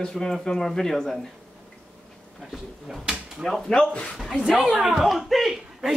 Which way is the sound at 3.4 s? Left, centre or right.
Centre.